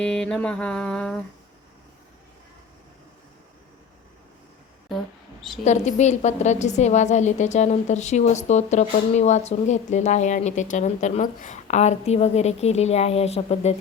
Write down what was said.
नमः. तर ती बेलपत्राची सेवा झाली. त्याच्यानंतर शिवस्तोत्र पण मी वाचून घेतलेलं आहे आणि त्याच्यानंतर मग आरती वगैरे केलेली आहे अशा पद्धतीने.